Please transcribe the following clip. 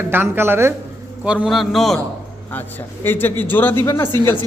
ডান কালারের কর্মনা নর। আচ্ছা, এইটা কি জোড়া দিবেন না সিঙ্গেল?